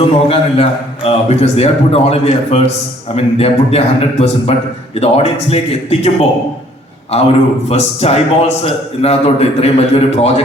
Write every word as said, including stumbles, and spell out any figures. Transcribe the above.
നോക്കാനില്ല because they are put all the efforts I mean they put the hundred percent but ഇത് ഓഡിയൻസിലേക്ക് എത്തിക്കുമ്പോൾ ആ ഒരു first eyeballs ഇതിനകത്തോട്ട് ഇത്രയും വലിയൊരു പ്രോജക്ട്.